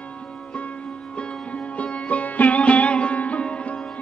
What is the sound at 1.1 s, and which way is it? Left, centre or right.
Sitar, left.